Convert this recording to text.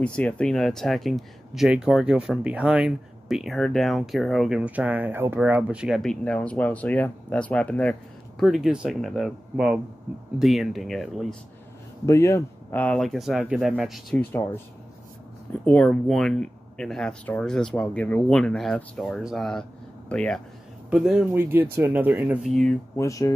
We see Athena attacking Jade Cargill from behind, beating her down. Kiera Hogan was trying to help her out, but she got beaten down as well. So yeah, that's what happened there. Pretty good segment though. Well, the ending at least. But yeah, like I said, I give that match 2 stars. Or 1.5 stars. That's why I'll give it 1.5 stars. But yeah. But then we get to another interview, which